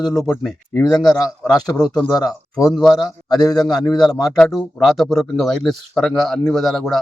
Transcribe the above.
రోజుల్లో ఈ విధంగా రాష్ట్ర ప్రభుత్వం ద్వారా ఫోన్ ద్వారా అదేవిధంగా అన్ని విధాలు మాట్లాడుతూ రాతపూర్వకంగా వైర్లెస్ పరంగా అన్ని విధాలా కూడా.